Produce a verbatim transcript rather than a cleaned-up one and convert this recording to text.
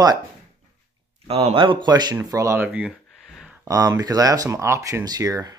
But um, I have a question for a lot of you, um, because I have some options here.